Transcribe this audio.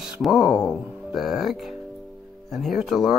Small bag, and here's the large.